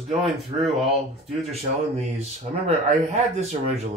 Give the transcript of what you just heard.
Going through, all dudes are selling these. I remember I had this originally.